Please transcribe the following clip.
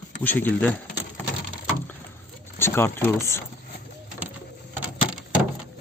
Bu şekilde çıkartıyoruz.